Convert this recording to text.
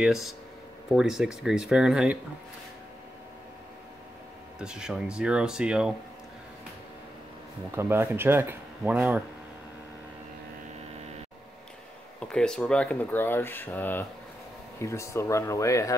46 degrees Fahrenheit. This is showing 0 CO. We'll come back and check. 1 hour. Okay, so we're back in the garage. Heater's still running away. I have